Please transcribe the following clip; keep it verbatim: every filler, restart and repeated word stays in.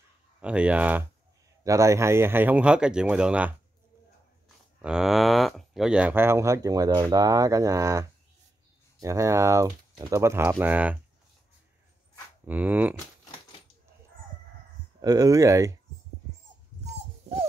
Đó thì à, ra đây hay hay hóng hớt cái chuyện ngoài đường nè. Đó, gấu vàng phải hóng hớt chuyện ngoài đường đó cả nhà. Nhà thấy không? Tới bách hợp nè. Ừ. Ứ ứ vậy.